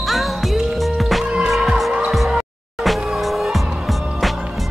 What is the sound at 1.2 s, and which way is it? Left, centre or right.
Music, centre.